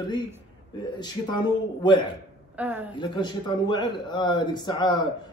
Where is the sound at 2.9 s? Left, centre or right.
Centre.